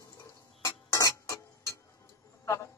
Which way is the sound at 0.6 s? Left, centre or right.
Left.